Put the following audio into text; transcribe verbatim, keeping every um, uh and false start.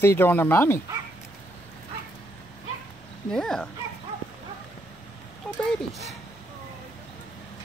Feed on their mommy. Yeah. Oh, babies.